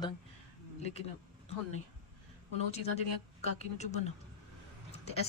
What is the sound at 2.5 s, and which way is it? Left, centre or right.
A woman's voice, centre.